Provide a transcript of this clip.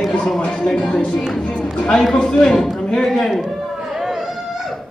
Thank you so much. Thank you, thank you. How you folks doing? I'm here again.